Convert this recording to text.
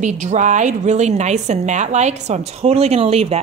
Be dried really nice and matte-like, so I'm totally gonna leave that.